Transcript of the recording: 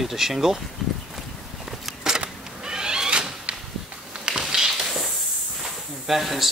The shingle. And back.